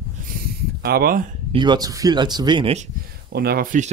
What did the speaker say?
Aber lieber zu viel als zu wenig. Und nachher fliegt